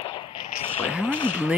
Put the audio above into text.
Wait, how are you